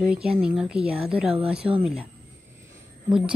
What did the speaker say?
ഉപദ്രവിക്കാൻ നിങ്ങൾക്ക് യാതൊരു അവകാശവുമില്ല.